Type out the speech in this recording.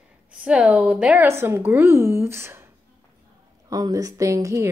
So there are some grooves on this thing here.